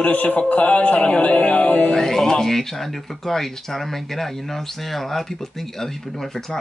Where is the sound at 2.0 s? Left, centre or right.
Centre.